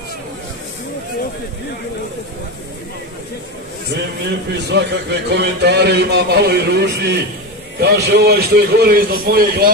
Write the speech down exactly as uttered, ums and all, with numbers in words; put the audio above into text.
Čujem lijepi svakakve komentare, ima malo i ružni. Kaže ovaj što je gore iznad moje glave.